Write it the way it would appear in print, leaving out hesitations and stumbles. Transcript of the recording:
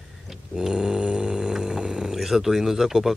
餌取りの雑魚ばっ